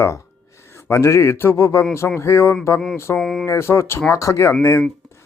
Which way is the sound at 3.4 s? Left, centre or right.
Left.